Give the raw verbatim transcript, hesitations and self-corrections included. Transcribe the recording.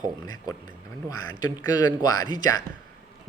ผมเนี่ยกดหนึ่งมันหวานจนเกินกว่าที่จะ